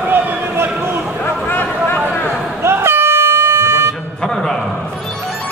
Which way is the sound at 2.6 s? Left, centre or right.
Right.